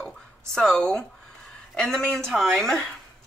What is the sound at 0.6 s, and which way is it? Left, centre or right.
Speech, centre.